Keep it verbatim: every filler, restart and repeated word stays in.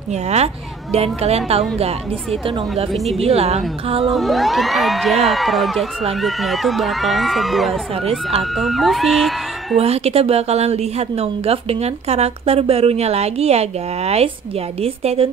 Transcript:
Dan kalian tahu nggak, di situ Nong Gulf ini bilang kalau mungkin aja project selanjutnya itu bakalan sebuah series atau movie. Wah, kita bakalan lihat Nong Gulf dengan karakter barunya lagi ya guys. Jadi stay tune.